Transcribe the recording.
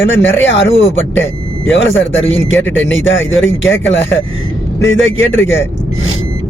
ஏன்னா நிறைய அனுபவப்பட்டேன். எவ்வளோ சார் தருவீங்கன்னு கேட்டுட்டேன். இன்னைக்கு தான், இது வரைக்கும் கேட்கல, இன்னைக்கு தான் கேட்டிருக்கேன்.